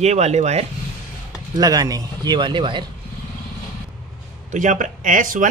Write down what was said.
ये वाले वायर लगाने हैं, ये वाले वायर। तो यहाँ पर S1।